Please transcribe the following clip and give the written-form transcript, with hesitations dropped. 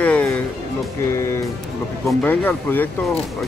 Lo que convenga al proyecto.